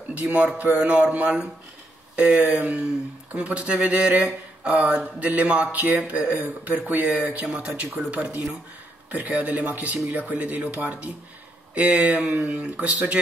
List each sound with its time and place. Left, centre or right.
0.1 s speech: right
2.4 s speech: right